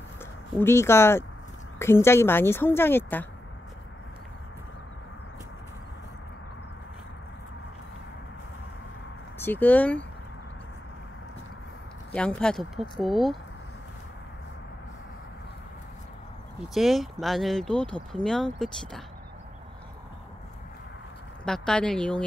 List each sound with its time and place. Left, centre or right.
0.6 s speech: centre
9.4 s speech: centre
12.1 s speech: centre
16.7 s speech: centre
21.5 s speech: centre